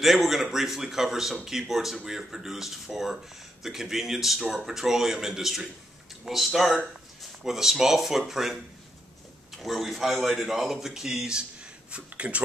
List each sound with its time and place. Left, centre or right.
0.0 s a man's voice: centre
9.6 s a man's voice: centre
11.9 s speech: right